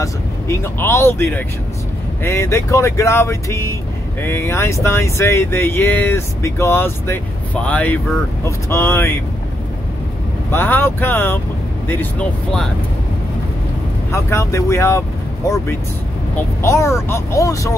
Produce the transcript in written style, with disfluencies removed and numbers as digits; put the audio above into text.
In all directions. And they call it gravity. And Einstein said that yes, because the fiber of time. But how come there is no flat? How come that we have orbits of our own solar